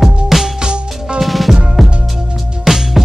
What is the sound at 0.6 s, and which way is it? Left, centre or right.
Music, right.